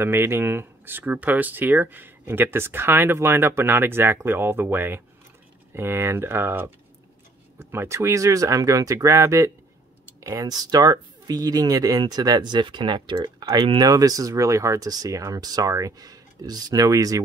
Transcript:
The mating screw post here and get this kind of lined up, but not exactly all the way. And with my tweezers, I'm going to grab it and start feeding it into that ZIF connector. I know this is really hard to see. I'm sorry. There's no easy